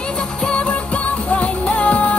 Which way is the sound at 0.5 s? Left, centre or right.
Left.